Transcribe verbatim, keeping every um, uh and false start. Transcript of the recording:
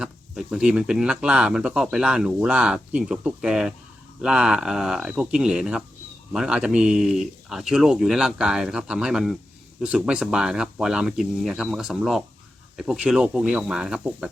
ครับบางทีมันเป็นนักล่ามันก็ไปล่าหนูล่าจิ้งจกตุ๊กแก ล่าไอ้พวกจิ้งเหลนนะครับ มันอาจจะมีเชื้อโรคอยู่ในร่างกายนะครับทำให้มันรู้สึกไม่สบายนะครับพอเรามากินเนี่ยครับมันก็สำรอกไอ้พวกเชื้อโรคพวกนี้ออกมานะครับพวกแบค